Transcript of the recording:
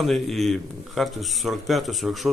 І карти 45, 46.